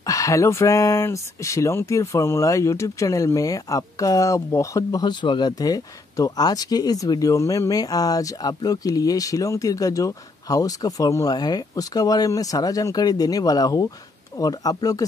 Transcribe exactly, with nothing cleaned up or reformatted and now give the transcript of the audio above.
Hello friends, Shillong तीर formula YouTube channel में आपका बहुत बहुत स्वागत है। तो आज के इस वीडियो में मैं आज आप लोग के लिए शिलोंग तीर का जो हाउस का फार्मूला है उसका बारे में सारा जानकारी देने वाला हूँ और आप लोग के।